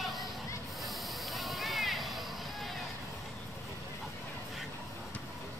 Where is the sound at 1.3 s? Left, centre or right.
Centre.